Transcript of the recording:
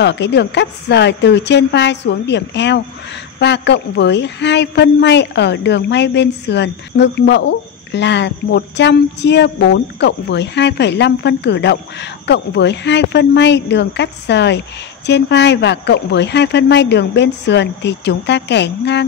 Ở cái đường cắt rời từ trên vai xuống điểm eo và cộng với 2 phân may ở đường may bên sườn. Ngực mẫu là 100 chia 4 cộng với 2,5 phân cử động cộng với 2 phân may đường cắt rời trên vai và cộng với 2 phân may đường bên sườn thì chúng ta kẻ ngang.